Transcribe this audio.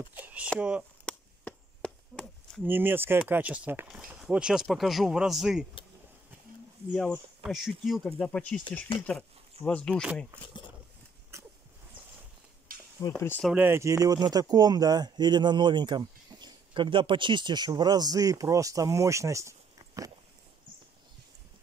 Все немецкое качество. Вот сейчас покажу в разы. Я вот ощутил, когда почистишь фильтр воздушный. Вот представляете, или вот на таком, да, или на новеньком. Когда почистишь, в разы просто мощность.